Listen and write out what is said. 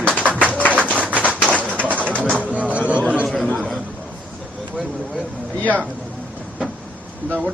ஐயா, இந்த.